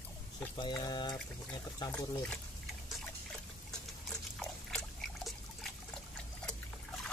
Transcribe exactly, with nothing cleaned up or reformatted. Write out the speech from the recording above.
supaya pupuknya tercampur lur.